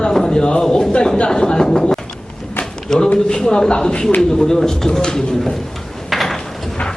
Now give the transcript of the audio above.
말이야. 없다 있다 하지 말고. 여러분도 피곤하고 나도 피곤해져 버려. 진짜 그렇게 되면.